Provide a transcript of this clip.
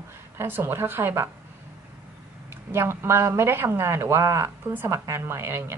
ถ้าสมมติถ้าใครแบบ ยังมาไม่ได้ทำงานหรือว่าเพิ่งสมัครงานใหม่อะไรเงี้ย